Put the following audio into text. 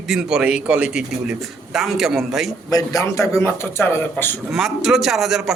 দিন পরে এই কোয়ালিটির টিউলিপ। দাম কেমন ভাই? ভাই, দাম থাকবে মাত্র 4500 টাকা। মাত্র 4500।